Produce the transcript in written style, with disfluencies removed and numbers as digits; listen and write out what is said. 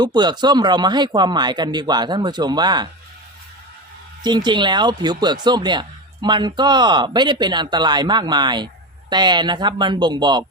เปลือกส้มเรามาให้ความหมายกันดีกว่าท่านผู้ชมว่า จริงๆ แล้วผิวเปลือกส้มเนี่ยมันก็ไม่ได้เป็นอันตรายมากมาย แต่นะครับมันบ่งบอก